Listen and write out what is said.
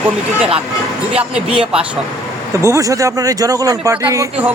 কমিটিতে রাখবো, যদি আপনি বিএ পাস হন। তো ভবিষ্যতে আপনার এই জনকল্যাণ পার্টি প্রধানমন্ত্রী হব।